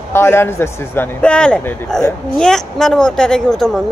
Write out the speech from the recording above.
Ailəniz də sizdən Bəli. Niyə mənim o dədə yurdumum?